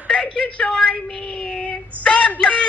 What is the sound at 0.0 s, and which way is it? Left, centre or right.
A woman's voice, centre.